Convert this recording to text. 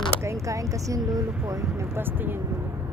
Kain-kain kasi yung lolo ko ay. Nagfasting yung lolo.